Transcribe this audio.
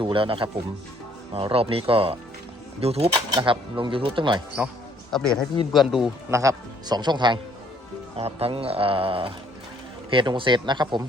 ดูแล้วนะครับผม รอบนี้ก็ YouTube นะครับลง YouTube สักหน่อยเนาะอัปเดตให้พี่เพื่อนดูนะครับสองช่องทาง นะครับทั้ง เพจหนุ่มเกษตรนะครับผม